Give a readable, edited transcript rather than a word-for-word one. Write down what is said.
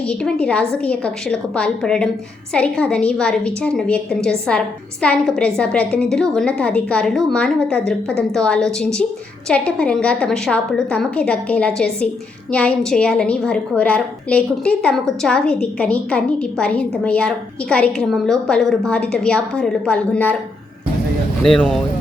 ఇటువంటి రాజకీయ కక్షలకు పాల్పడడం సరికాదని వారు విచారణ వ్యక్తం చేశారు. స్థానిక ప్రజాప్రతినిధులు, ఉన్నతాధికారులు మానవతా దృక్పథంతో ఆలోచించి చట్టపరంగా తమ షాపులు తమకే దక్కేలా చేసి న్యాయం చేయాలని వారు కోరారు. లేకుంటే తమకు చావే దిక్కని కన్నీటి పర్యంతమయ్యారు. ఈ కార్యక్రమంలో పలువురు బాధిత వ్యాపారులు పాల్గొన్నారు. నేను.